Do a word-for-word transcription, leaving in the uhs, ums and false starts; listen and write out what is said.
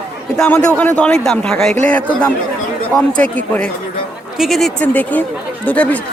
কিন্তু আমাদের ওখানে তো অনেক দাম ঢাকায়, এগুলো এত দাম কম চাই কি করে? কী কী দিচ্ছেন দেখি? দুটো পিস।